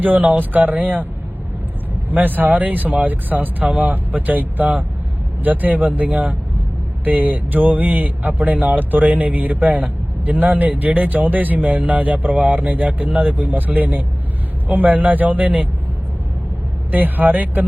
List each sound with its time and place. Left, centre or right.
0.0 s speech: right
2.0 s speech: right
16.9 s speech: right